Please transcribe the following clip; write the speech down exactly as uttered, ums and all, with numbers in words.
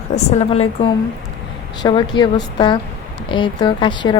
আসসালামু আলাইকুম, সবার কি অবস্থা? এই তো কাশিয়ার।